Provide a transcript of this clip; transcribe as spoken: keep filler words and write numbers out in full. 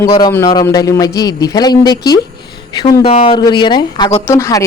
গরম নরম ডাইলি মাঝি দি ফেলাইম দেখি সুন্দর করিয়ে আগতন হাড়ি।